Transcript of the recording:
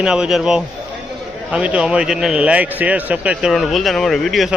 ના બજાર ભાવ. આ મિત્રો, અમારી ચેનલને like, share, subscribe કરવાનું ભૂલતા નહીં. અમારો વીડિયો.